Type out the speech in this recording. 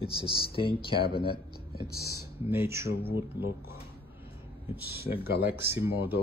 It's a stain cabinet. It's natural wood look. It's a Galaxy model.